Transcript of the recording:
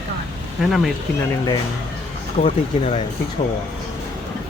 ก่อน แนะนำให้กินอันแดงๆ ปกติกินอะไรพริกโชว์อะ